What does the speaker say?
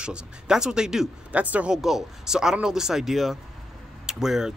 That's what they do. That's their whole goal. So I don't know this idea where